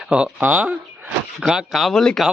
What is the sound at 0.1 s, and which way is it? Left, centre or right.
Speech, centre.